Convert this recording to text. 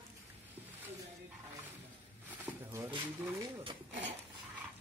हमारे वीडियो नहीं हो रहा।